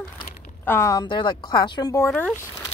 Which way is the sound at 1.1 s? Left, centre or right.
Left.